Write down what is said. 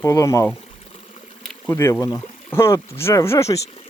Поламав. Куди воно? От вже щось.